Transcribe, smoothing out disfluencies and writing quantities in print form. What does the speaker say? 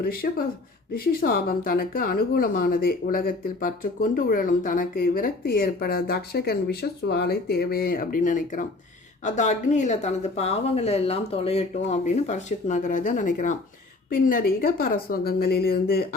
ரிஷி சாபம் தனக்கு அனுகூலமானதே. உலகத்தில் பற்று கொண்டு உழலும் தனக்கு விரக்தி ஏற்பட தக்ஷகன் விஷசுவாலை தேவை அப்படின்னு நினைக்கிறான். அந்த அக்னியில் தனது பாவங்களை எல்லாம் தொலையட்டும் அப்படின்னு பரீட்சித் மகாராஜா நினைக்கிறான். பின்னர் இகபர சுகங்களிலிருந்து